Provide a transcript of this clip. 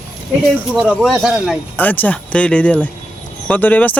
এটা একটু বড় বয়া ছাড়া নাই। আচ্ছা, তো এটাই দিলে কত রে ব্যস্ত?